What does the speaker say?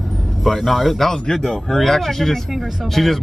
But no, that was good though. Her reaction, she just